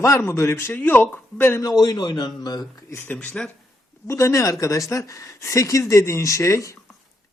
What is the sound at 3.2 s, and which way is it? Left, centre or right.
Speech, centre.